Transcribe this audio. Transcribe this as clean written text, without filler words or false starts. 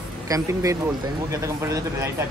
Camping bed बोलते हैं। वो कहते हैं कंफर्ट।